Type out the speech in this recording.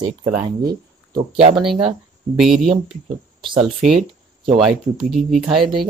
Set कराएंगे तो क्या बनेगा, बेरियम सल्फेट के वाइट पीपीटी दिखाई देगा।